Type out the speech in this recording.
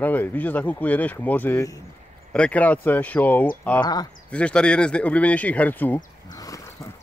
Zdravej, víš, že za chvilku jedeš k moři, rekreace, show a ty jsi tady jeden z nejoblíbenějších herců.